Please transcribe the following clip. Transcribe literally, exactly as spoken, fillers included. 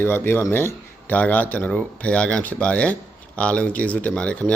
ရွာပေးပါမယ်ဒါကကျွန်တော်တို့ဘုရားခန်းဖြစ်ပါတယ်အားလုံးကျေးဇူးတင်ပါတယ်ခင်ဗျာ။